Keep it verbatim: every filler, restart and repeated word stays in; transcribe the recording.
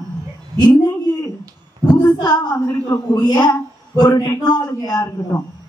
இன்னைக்கு புதுசா வந்திருக்கக்கூடிய ஒரு டெக்னாலஜியா இருக்கட்டும்.